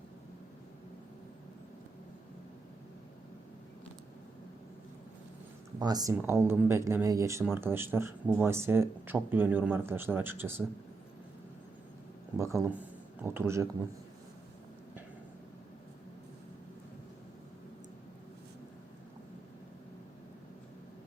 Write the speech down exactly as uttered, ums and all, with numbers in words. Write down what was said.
Bahisimi aldım, beklemeye geçtim arkadaşlar. Bu bahise çok güveniyorum arkadaşlar açıkçası. Bakalım oturacak mı?